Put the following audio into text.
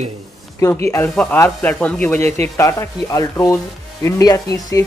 क्योंकि alpha arc platform की वजह से टाटा की अल्ट्रोज इंडिया की सेफ।